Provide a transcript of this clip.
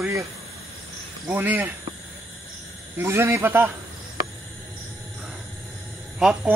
है, गोनी है, मुझे नहीं पता आप कौन।